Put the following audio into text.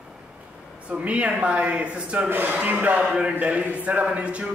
So me and my sister, we teamed up, we were in Delhi, we set up an institute.